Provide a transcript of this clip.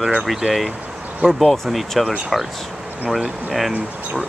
Every day. We're both in each other's hearts. And